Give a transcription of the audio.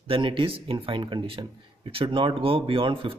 Then it is in fine condition. It should not go beyond 50.